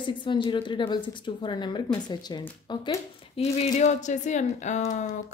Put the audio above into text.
61036624 అనే నెంబర్కి మెసేజ్ చేయండి. ఓకే, ఈ వీడియో వచ్చేసి.